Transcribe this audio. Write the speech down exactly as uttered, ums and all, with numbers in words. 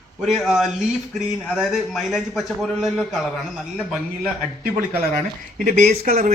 ഒരു leaf green, അതായത് മൈലാഞ്ചി പച്ച പോലുള്ള കളറാണ്. നല്ല ഭംഗിയുള്ള അടിപൊളി കളറാണ്. ഇതിന്റെ ബേസ് കളർ.